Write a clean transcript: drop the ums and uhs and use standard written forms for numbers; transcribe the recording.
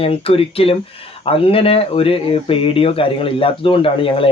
ഞങ്ങൾക്കൊരിക്കലും അങ്ങനെ ഒരു പേടിയോ കാര്യങ്ങളോ ഇല്ലാത്തത് കൊണ്ടാണ് ഞങ്ങൾ.